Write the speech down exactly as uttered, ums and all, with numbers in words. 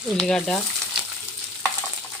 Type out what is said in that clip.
ఉల్లిగడ్డ.